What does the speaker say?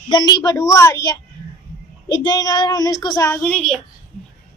गंदी बदबू आ रही है। इतने दिनों से हमने इसको साफ भी नहीं किया।